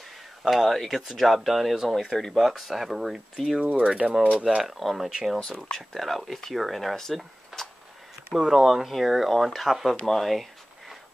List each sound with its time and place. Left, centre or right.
0.4 s speech: centre
4.2 s speech: right
4.6 s speech: centre
5.4 s speech: centre
5.8 s speech: centre
7.5 s a sound: centre
8.4 s speech: centre